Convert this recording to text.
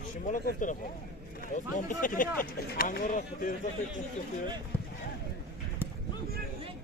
Shimola ko'p taraf. Angora.